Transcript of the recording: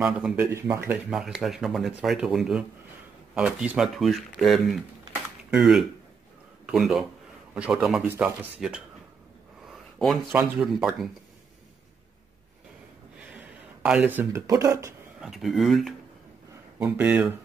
Ich mache gleich nochmal eine zweite Runde. Aber diesmal tue ich Öl drunter. Und schaut da mal, wie es da passiert. Und 20 Minuten backen. Alle sind bebuttert, also beölt und